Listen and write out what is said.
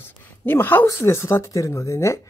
今ハウスで育ててるのでね、